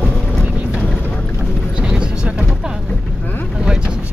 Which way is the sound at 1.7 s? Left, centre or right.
Centre.